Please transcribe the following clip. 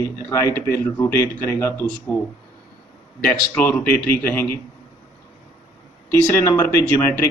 Right पे rotate करेगा तो उसको डेक्स्ट्रो रोटेटरी कहेंगे। तीसरे नंबर पे ज्योमेट्रिक।